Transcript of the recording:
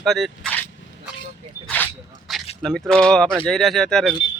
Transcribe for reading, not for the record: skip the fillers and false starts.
અને મિત્રો, આપણે જઈ રહ્યા છે અત્યારે.